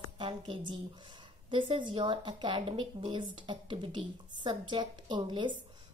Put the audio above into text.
LKG. This is your academic based activity. Subject English.